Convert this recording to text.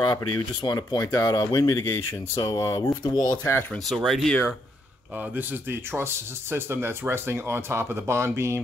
Property, we just want to point out wind mitigation. So roof to wall attachment. So right here, this is the truss system that's resting on top of the bond beam.